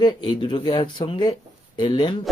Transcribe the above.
এই দুটোকে একসঙ্গে LM।